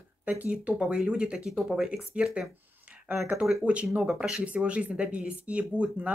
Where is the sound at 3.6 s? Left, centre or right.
Centre.